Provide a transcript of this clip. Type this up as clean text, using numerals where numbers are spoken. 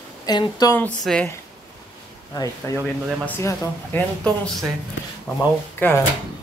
Entonces, ahí está lloviendo demasiado. Entonces, vamos a buscar.